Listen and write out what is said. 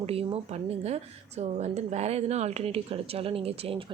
முடியுமோ பண்ணுங்கள். ஸோ வந்து வேறு எதுனா ஆல்டர்னேட்டிவ் கிடைச்சாலும் நீங்கள் சேஞ்ச்.